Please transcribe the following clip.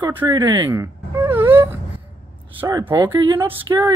Trick-or-treating. Sorry, Porky, you're not scary.